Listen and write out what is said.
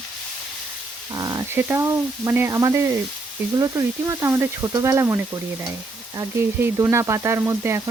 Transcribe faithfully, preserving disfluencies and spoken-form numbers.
সেটাও মানে আমাদের এগুলো তো রীতিমতো আমাদের ছোটোবেলা মনে করিয়ে দেয়। আগে সেই দোনা পাতার মধ্যে এখন।